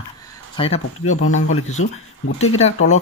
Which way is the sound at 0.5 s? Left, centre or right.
Centre.